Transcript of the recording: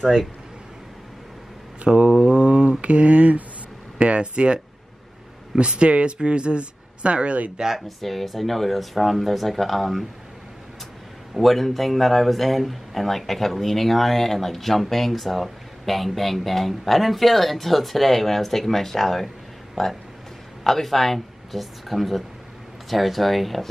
Like, focus. Yeah, see it? Mysterious bruises. It's not really that mysterious. I know what it was from. There's like a wooden thing that I was in, and like I kept leaning on it and like jumping, so bang, bang, bang. But I didn't feel it until today when I was taking my shower. But I'll be fine. Just comes with the territory of